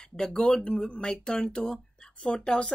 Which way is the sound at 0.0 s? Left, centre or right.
Centre.